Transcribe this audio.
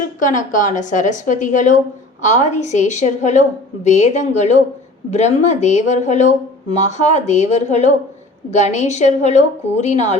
நூற்றுக்கணக்கான சரஸ்வதிகளோ, ஆதிசேஷர்களோ, வேதங்களோ, பிரம்ம தேவர்களோ, மகா தேவர்களோ, கணேசர்களோ கூறினாலும்.